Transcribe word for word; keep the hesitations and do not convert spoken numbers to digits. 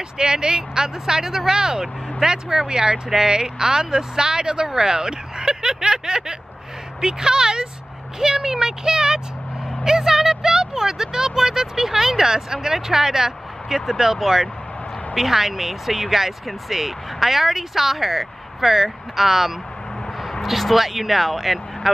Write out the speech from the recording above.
Standing on the side of the road. That's where we are today, on the side of the road. Because Cammy, my cat, is on a billboard, the billboard that's behind us. I'm gonna try to get the billboard behind me so you guys can see. I already saw her for, um, just to let you know, and I